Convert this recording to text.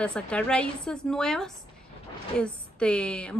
Sacar raíces nuevas.